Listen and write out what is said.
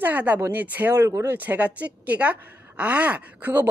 하다 보니 제 얼굴을 제가 찍기가 그거.